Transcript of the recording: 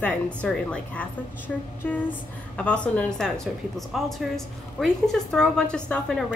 That in certain like Catholic churches. I've also noticed that in certain people's altars, or you can just throw a bunch of stuff in a